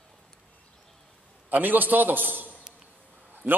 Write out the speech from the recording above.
Amigos todos, no.